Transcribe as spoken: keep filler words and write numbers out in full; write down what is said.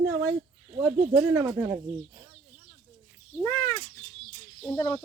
না ভাই, ওই ধরে নামাতে লাগবে। না। ইন্দার।